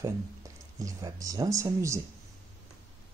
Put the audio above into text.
Fanny. Il va bien s'amuser.